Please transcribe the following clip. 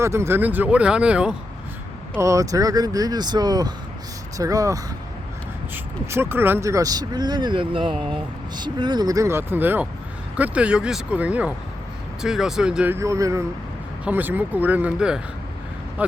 좀 되는지 오래 하네요. 제가 그러니까 여기서 제가 트럭을 한 지가 11년이 됐나, 11년 정도 된 것 같은데요. 그때 여기 있었거든요. 저기 가서 이제 여기 오면은 한 번씩 먹고 그랬는데.